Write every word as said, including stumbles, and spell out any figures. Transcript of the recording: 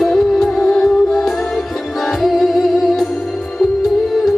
มันเลวร้ายแค่ไหน วันนี้